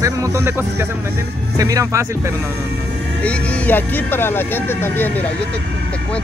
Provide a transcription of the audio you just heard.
Un montón de cosas que hacemos, ¿me entiendes? Se miran fácil, pero no, no, no. Y aquí para la gente también, mira, yo te cuento.